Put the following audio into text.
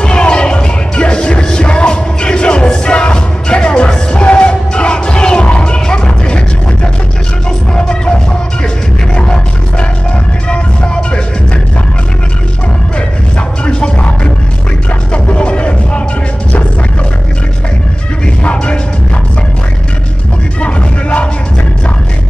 Yes, yes, y'all. You don't stop. KRS-One, rock on. I'm about to hit you with that traditional style of called rockin'. Interruption, fat locking, non-stopping. Tick tock, lyrically dropping. South to be forgotten. Bring back the raw hip hopping. Just like the records and tape, you be popping. Cops are breaking. Boogie grind on the lock. Tick tocking.